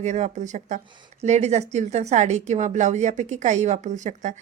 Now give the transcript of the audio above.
वगैरे वापरू शकता. लेडीज असतील तर साडी किंवा ब्लाऊज यापैकी काही वापरू शकता.